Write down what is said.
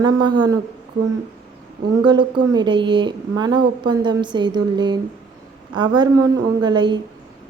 மணமகனுக்கும் உங்களுக்குமிடையே மண ஒப்பந்தம் செய்துள்ளேன். அவர்முன் உங்களை.